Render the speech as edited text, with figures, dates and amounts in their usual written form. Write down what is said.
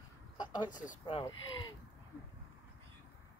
Oh, it's a sprout.